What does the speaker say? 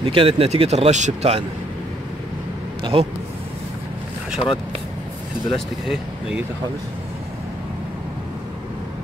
دي كانت نتيجة الرش بتاعنا اهو. حشرات في البلاستيك اهي ميتة خالص.